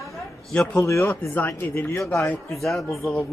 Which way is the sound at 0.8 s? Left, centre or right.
Left.